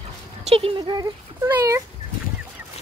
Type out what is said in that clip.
Chickie McGregor, lair.